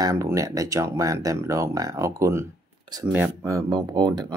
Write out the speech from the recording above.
មលោកអ្នកដែលចង់បានតែម្ដងបាទអរគុណសម្រាប់បងប្អូនទាំង។